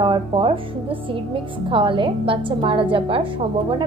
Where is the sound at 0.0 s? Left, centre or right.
Centre.